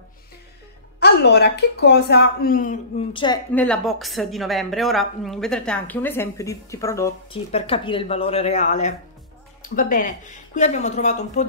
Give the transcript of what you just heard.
Allora, che cosa c'è nella box di novembre? Ora vedrete anche un esempio di tutti i prodotti per capire il valore reale. Va bene, qui abbiamo trovato un po'